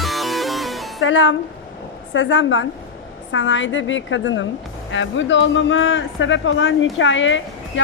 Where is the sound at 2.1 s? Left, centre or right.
Left.